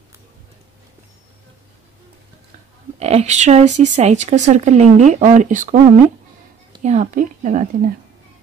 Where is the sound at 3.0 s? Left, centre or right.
Right.